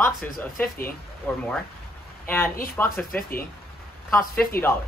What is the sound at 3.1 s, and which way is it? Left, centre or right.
Speech, left.